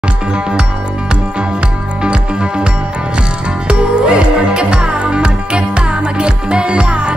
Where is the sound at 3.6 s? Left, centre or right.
Right.